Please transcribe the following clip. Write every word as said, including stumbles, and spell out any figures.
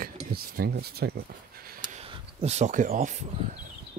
Is the thing. Let's take the, the socket off.